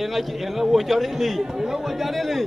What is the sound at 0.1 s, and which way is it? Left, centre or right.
Speech, centre.